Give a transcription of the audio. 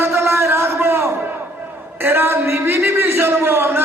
তলায় রাখবো, এরা নিবি নিবি চলবো। আপনার।